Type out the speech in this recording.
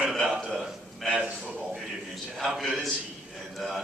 About Madden football video games. How good is he? And